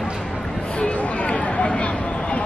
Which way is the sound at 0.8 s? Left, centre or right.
Left.